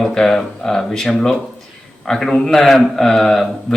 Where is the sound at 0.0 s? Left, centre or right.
Centre.